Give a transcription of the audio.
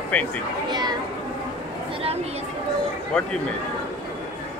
Painting. Yeah. Around here. What you made?